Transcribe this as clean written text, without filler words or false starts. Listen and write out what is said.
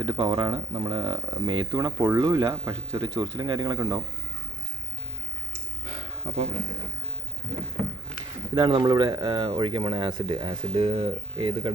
പവറാണ്. നമ്മുടെ മേത്ത് വീണാൽ പൊള്ളൂല, പക്ഷെ ചെറിയ ചൊറിച്ചിലും കാര്യങ്ങളൊക്കെ ഉണ്ടാവും. അപ്പം ഇതാണ് നമ്മളിവിടെ ഒഴിക്കാൻ പോണ ആസിഡ്. ആസിഡ് ഏത് കട